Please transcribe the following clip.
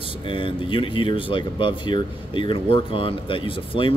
And the unit heaters like above here that you're going to work on that use a flame.